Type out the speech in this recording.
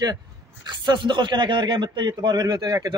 Hissasini qo'shgan akalarga bitta e'tibor berib o'ting, akajon.